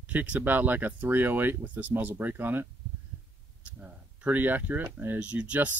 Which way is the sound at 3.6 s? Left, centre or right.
Right.